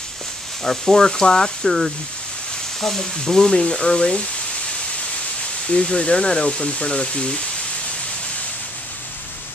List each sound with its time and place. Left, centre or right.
0.7 s speech: centre
5.7 s speech: centre